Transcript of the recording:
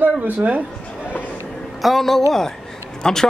Nervous, man. I don't know why. I'm trying.